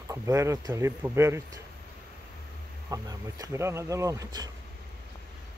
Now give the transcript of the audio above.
Ako berete, lipo berite, a nemojte grane da lomite.